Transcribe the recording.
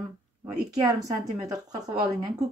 2,5 santimetr qirqib olingan ko'k.